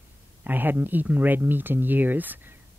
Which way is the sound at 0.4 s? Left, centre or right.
Right.